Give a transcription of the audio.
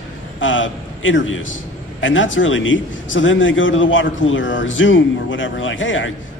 Interviews. And that's really neat. So then they go to the water cooler or Zoom or whatever, like, hey, I